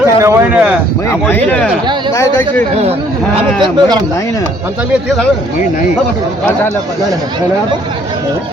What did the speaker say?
नाही ना. आमचा मी ते झालं. नाही. नाही.